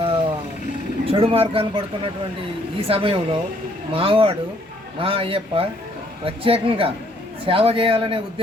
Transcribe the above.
చెడు మార్గాన్ని పడుతున్నటువంటి ఈ సమయంలో మావాడు మా అయ్యప్ప ప్రత్యేకంగా సేవ చేయాలనే ఉద్దేశం.